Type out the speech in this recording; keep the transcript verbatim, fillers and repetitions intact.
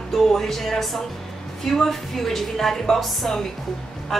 Regeneração fio a fio, é de vinagre balsâmico.